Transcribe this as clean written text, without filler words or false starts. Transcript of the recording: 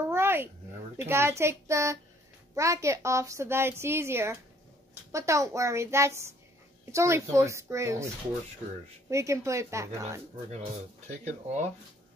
Right. We gotta take the bracket off so that it's easier. But don't worry, it's only four screws. Only four screws. We can put it back on. We're gonna take it off.